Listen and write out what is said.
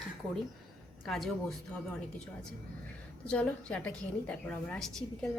কী করি, কাজেও বসতে হবে, অনেক কিছু আছে। তো চলো চাটা খেয়ে নিই, তারপর আবার আসছি বিকেল।